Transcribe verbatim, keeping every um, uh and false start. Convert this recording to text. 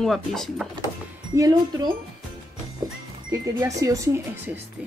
Guapísimos. Y el otro que quería sí o sí es este.